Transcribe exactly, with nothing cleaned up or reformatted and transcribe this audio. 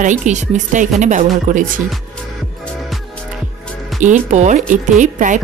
এই কিশমিশটা এখানে ব্যবহার করেছি। এরপর এতে প্রায়।